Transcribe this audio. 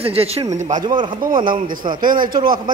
이제 마지막으로 한 번만 남으면 됐어. 도현아, 이쪽으로 와.